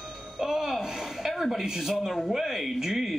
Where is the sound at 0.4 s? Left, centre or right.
Centre.